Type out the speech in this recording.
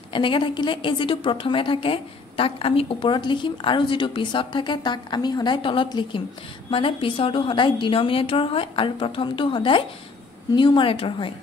এনেকৈ থাকিলে এই যিটো প্ৰথমে থাকে তাক আমি ওপৰত লিখিম আৰু যিটো পিছত থাকে তাক আমি সদায় তলত লিখিম। মানে পিছৰটো সদায় ডিনমিনেটৰ হয় আৰু প্ৰথমটো সদায় নিউমাৰেটৰ হয়।